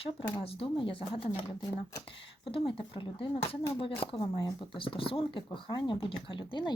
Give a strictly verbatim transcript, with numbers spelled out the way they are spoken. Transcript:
Що про вас думає загадана людина? Подумайте про людину, це не обов'язково має бути стосунки, кохання, будь-яка людина.